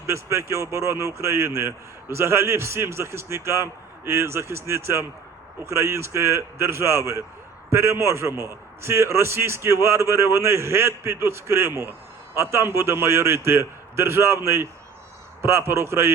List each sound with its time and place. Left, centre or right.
0.1 s a man's voice: right